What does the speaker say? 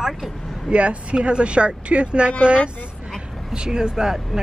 Yes, he has a shark tooth necklace. She has that.